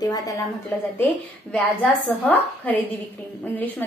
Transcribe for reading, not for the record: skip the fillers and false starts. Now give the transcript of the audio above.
तेव्हा त्याला म्हटलं जाते व्याजासह खरेदी विक्री. इंग्लिशमध्ये.